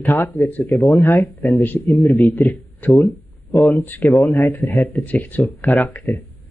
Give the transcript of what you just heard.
Tat wird zur Gewohnheit, wenn wir sie immer wieder tun, und Gewohnheit verhärtet sich zu Charakter.